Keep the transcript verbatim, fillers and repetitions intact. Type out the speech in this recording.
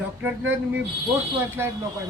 डॉक्टरचं मी पोस्ट वाचला आहेत लोकांनी.